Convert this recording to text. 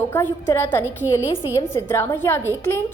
ಲೋಕಾಯುಕ್ತರ ತನಿಖೆಯಲ್ಲಿ CM ಸಿದ್ದರಾಮಯ್ಯಗೆ clean.